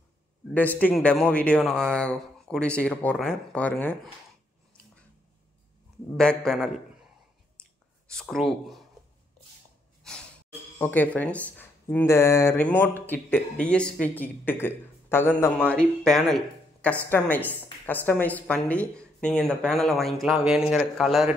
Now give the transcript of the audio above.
Testing demo video நான் கூடிய சீக்கிரம் போடுறேன், பாருங்கள். Back panel screw. Okay friends, இந்த ரிமோட் கிட்டு டிஎஸ்பி கிட்டுக்கு தகுந்த மாதிரி பேனல் கஸ்டமைஸ் பண்ணி நீங்கள் இந்த பேனலை வாங்கிக்கலாம். வேணுங்கிற கலர்.